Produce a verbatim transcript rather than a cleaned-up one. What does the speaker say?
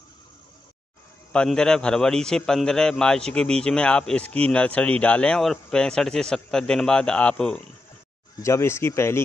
पंद्रह फरवरी से पंद्रह मार्च के बीच में आप इसकी नर्सरी डालें और पैंसठ से सत्तर दिन बाद आप जब इसकी पहली।